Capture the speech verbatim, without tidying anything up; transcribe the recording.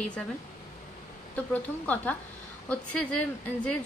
যাবেন। তো প্রথম কথা হচ্ছে যে যে।